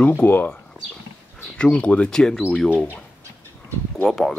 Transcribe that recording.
如果中国的建筑有国宝。